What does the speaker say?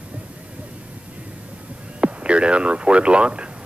Gear down, reported locked.